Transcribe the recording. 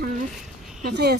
Naqaya.